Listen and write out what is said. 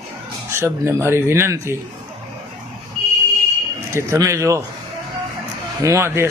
સબને મારી વિનંતી કે તમે જો હું આ દેશ.